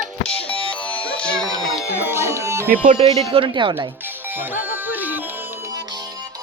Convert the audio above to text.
मी photo edit करून ठेवलाय.